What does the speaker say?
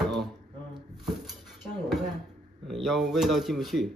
啊。嗯，酱油呗。要味道进不去。